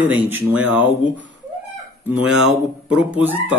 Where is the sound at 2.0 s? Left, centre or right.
Centre.